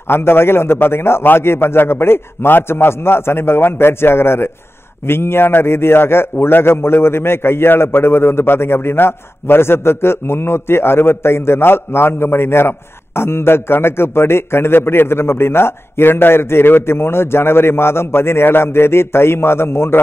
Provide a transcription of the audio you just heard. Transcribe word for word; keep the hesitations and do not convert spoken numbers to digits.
அந்த வகையில் வந்து பார்த்தீங்கன்னா வாக்கிய பஞ்சாங்கப்படி மார்ச் மாதம் தான் சனி பகவான் பயிற்சி ஆகிறாரு. விஞ்ஞான ரீதியாக உலகம் முழுவதுமே கையாளப்படுவது வந்து பார்த்தீங்க அப்படின்னா வருஷத்துக்கு முன்னூற்றி அறுபத்தைந்து நாள் நான்கு மணி நேரம். அந்த கணக்குப்படி கணிதப்படி எடுத்துட்டோம் அப்படின்னா இரண்டாயிரத்தி இருபத்தி மூணு ஜனவரி மாதம் பதினேழாம் தேதி தை மாதம் மூன்றாம்.